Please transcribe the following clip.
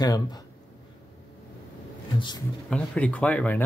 Temp. It's running pretty quiet right now.